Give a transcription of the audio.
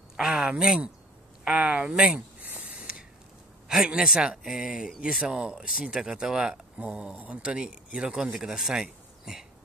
アーメン。アーメン。はい、皆さん、イエス様を信じた方は、もう本当に喜んでください。ね。